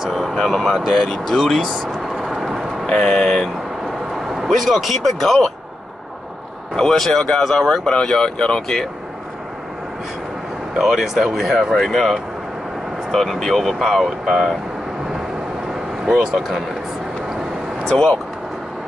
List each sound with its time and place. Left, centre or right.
0.1 s speech: centre
0.7 s speech: centre
2.2 s vehicle: centre
2.9 s speech: centre
4.4 s speech: centre
6.7 s speech: centre
10.8 s speech: centre
16.1 s speech: centre
16.3 s speech: centre
17.8 s speech: centre